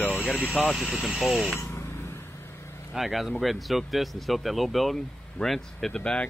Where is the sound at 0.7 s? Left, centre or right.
Centre.